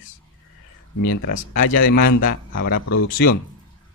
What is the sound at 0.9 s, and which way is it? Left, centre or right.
Speech, left.